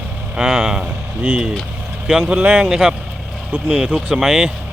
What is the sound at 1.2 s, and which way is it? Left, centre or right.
Speech, right.